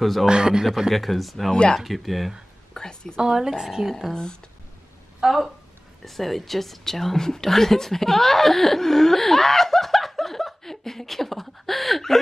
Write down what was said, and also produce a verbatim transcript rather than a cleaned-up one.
Or um, leopard geckos that I wanted Yeah. to keep. Yeah. Cresties. Oh, it looks cute though. Oh. So it just jumped on its face. Come on.